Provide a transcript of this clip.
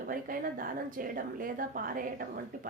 ఎవరికైనా దానం చేయడం లేదా పారేయడం వంటి.